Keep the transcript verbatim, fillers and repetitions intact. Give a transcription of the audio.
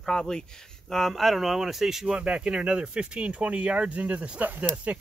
Probably, um, I don't know, I wanna say she went back in there another fifteen, twenty yards into the, the thick.